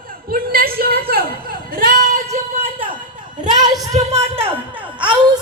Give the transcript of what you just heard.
पुण्यश्लोक राजमाता राष्ट्रमाता.